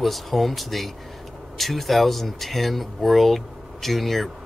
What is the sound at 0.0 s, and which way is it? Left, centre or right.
A man's voice, centre.